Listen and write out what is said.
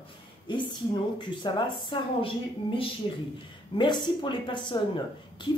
Et sinon, que ça va s'arranger, mes chéris. Merci pour les personnes qui